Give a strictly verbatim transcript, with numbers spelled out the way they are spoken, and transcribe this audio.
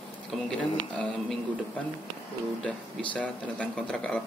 Kemungkinan uh, minggu depan udah bisa tanda tangan kontrak.